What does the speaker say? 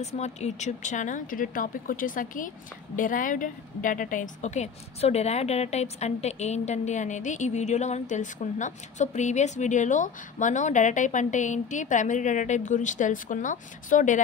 Smart YouTube channel. Today topic వచ్చేసరికి derived data types. Okay, so derived data types అంటే ఏంటండి అనేది ఈ వీడియోలో మనం తెలుసుకుంటున్నాం. సో ప్రీవియస్ వీడియోలో మనం డేటా టైప్ అంటే ఏంటి, primary data type గురించి తెలుసుకున్నాం. సో